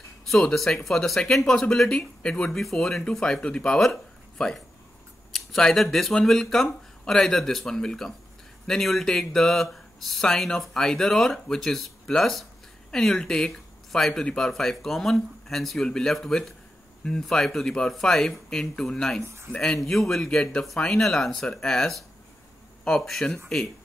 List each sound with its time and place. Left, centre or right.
0.3 s speech: centre
19.2 s speech: right
19.5 s speech: centre